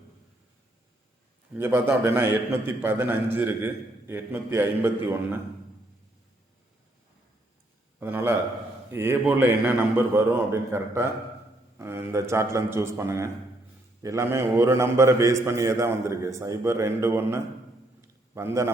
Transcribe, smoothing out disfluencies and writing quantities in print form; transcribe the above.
இங்கே பார்த்தோம் அப்படின்னா 815 இருக்குது, 851. அதனால் ஏ போர்டில் என்ன நம்பர் வரும் அப்படின்னு கரெக்டாக இந்த சார்ட்லேருந்து சூஸ் பண்ணுங்கள். எல்லாமே ஒரு நம்பரை பேஸ் பண்ணியே தான் வந்திருக்கு. 021 வந்த.